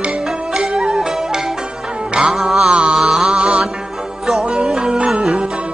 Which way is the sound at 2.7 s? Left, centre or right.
Right.